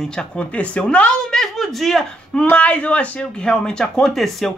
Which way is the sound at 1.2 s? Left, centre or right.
Centre.